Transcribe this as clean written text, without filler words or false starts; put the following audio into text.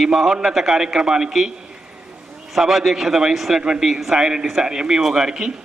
ఈ మహోన్నత కార్యక్రమానికి సభాధ్యక్షత వహిస్తున్నటువంటి సాయిరెడ్డి సార్ ఎంఈఓ గారికి.